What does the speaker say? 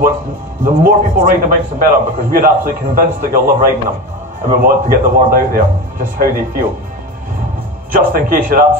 The more people ride the bikes, the better, because we're absolutely convinced that you'll love riding them, and we want to get the word out there just how they feel. Just in case you're absolutely